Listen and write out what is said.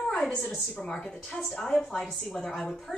Whenever I visit a supermarket, the test I apply to see whether I would